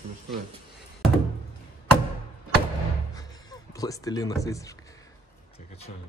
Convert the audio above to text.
Plastilinas visiškai. Tai kad čia.